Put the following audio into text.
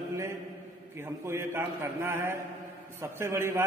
लें कि हमको ये काम करना है। सबसे बड़ी बात।